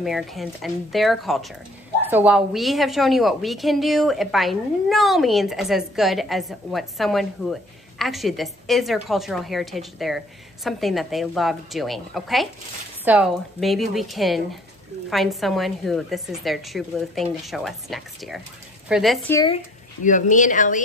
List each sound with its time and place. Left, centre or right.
0.0 s a woman's voice: centre; by 20.8 s left